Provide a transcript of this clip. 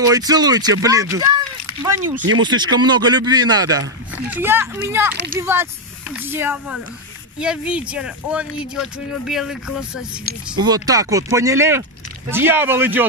Ой, целуйте, блин. Ванюш. Ему слишком много любви надо. Меня убивать дьявол. Я видел, он идет, у него белые глаза светятся. Вот так вот, поняли? Дьявол идет.